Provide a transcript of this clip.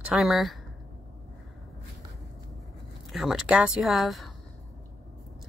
Timer, how much gas you have.